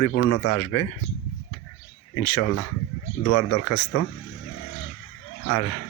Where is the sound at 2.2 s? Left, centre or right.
Left.